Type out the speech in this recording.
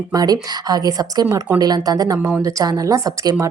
ಮಾಡಿ. ಹಾಗೆ ಸಬ್ಸ್ಕ್ರೈಬ್ ಮಾಡ್ಕೊಂಡಿಲ್ಲ ಅಂತಂದರೆ ನಮ್ಮ ಒಂದು ಚಾನಲ್ನ ಸಬ್ಸ್ಕ್ರೈಬ್.